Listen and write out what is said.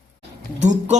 দুধ।